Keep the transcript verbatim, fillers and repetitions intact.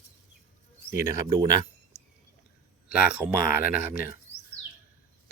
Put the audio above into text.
นี่นะครับดูนะ รากเขามาแล้วนะครับเนี่ย